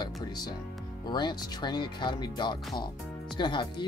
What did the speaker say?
Pretty soon. LowranceTrainingAcademy.com. It's going to have